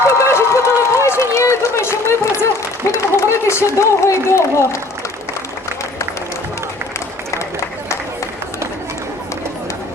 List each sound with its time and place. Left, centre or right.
0.1 s run: left